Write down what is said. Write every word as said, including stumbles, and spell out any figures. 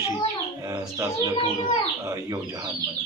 شي. ستاسو د ټولو یو جهان مننه.